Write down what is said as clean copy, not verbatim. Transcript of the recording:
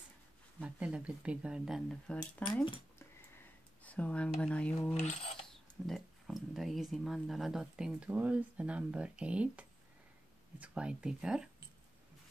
but a little bit bigger than the first time. So I'm gonna use from the Easy Mandala dotting tools, the number 8. It's quite bigger.